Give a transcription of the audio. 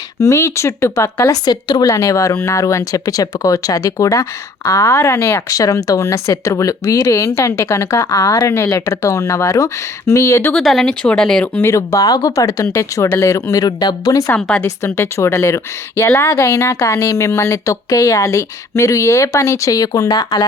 మీ చుట్టుపక్కల శత్రువులు అనేవారు ఉన్నారు అని చెప్పి చెప్పుకోవచ్చు. అది కూడా ఆర్ అనే అక్షరంతో ఉన్న శత్రువులు. వీరు ఏంటంటే కనుక ఆర్ అనే లెటర్తో ఉన్నవారు మీ ఎదుగుదలని చూడలేరు, మీరు బాగుపడుతుంటే చూడలేరు, మీరు డబ్బుని సంపాదిస్తుంటే చూడలేరు. ఎలాగైనా కానీ మిమ్మల్ని తొక్కేయాలి, మీరు ఏ పని చేయకుండా అలా.